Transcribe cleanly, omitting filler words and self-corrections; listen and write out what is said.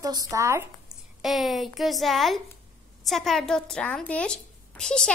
Dostlar, gözəl çəpərdə oturan bir pişək.